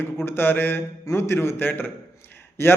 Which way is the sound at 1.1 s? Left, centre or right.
Left.